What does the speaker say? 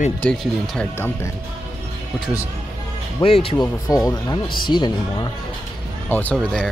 Didn't dig through the entire dump bin, which was way too overfull, and I don't see it anymore. Oh, it's over there.